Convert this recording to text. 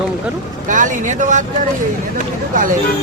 કરું. કાલે એને તો વાત કરી, એને તો કીધું કાલે.